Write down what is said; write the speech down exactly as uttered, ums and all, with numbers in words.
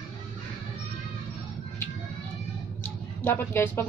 Dapat guys, pag